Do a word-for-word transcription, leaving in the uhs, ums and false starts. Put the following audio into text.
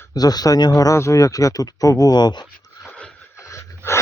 З останнього разу, як я тут побував.